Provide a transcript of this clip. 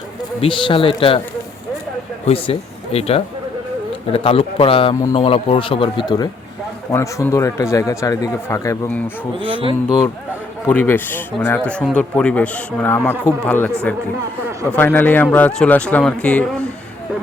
20 সালে এটা হয়েছে। এটা এটা তালুকপাড়া মুন্ডুমালা পৌরসভার ভিতরে। অনেক সুন্দর একটা জায়গা, চারিদিকে ফাঁকা এবং খুব সুন্দর পরিবেশ, মানে এত সুন্দর পরিবেশ, মানে আমার খুব ভালো লাগছে আর কি। তো ফাইনালি আমরা চলে আসলাম আর কি।